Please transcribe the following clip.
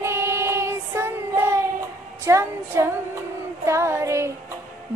सुंदर चमचम तारे।